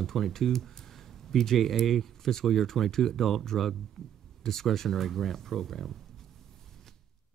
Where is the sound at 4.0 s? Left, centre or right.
Centre.